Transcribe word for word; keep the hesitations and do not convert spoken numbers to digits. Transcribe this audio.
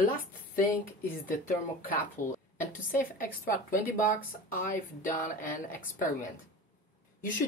The last thing is the thermocouple, and to save extra twenty bucks I've done an experiment. You should